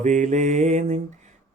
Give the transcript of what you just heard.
രാവിലെ നിൻ.